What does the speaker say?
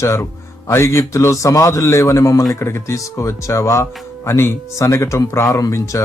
ఐగుప్తులో సమాధులు లేవని మమ్మల్ని ఇక్కడికి తీసుకువచ్చావా అని సనగటం ప్రారంభించారు.